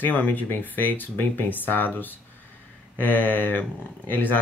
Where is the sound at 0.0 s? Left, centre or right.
Left.